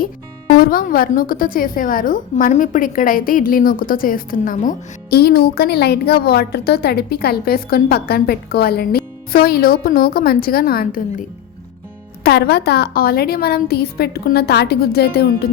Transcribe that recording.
పూర్వం వరినూకతో చేసేవారు, మనం ఇప్పుడు ఇక్కడైతే ఇడ్లీ నూకతో చేస్తున్నాము. ఈ నూకని లైట్గా వాటర్తో తడిపి కలిపేసుకొని పక్కన పెట్టుకోవాలండి. సో ఈ లోపు నూక మంచిగా నానుతుంది. తర్వాత ఆల్రెడీ మనం తీసి పెట్టుకున్న తాటి గుజ్జు అయితే ఉంటుంది.